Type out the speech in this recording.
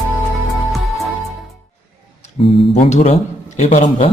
বন্ধুরা, এবার আমরা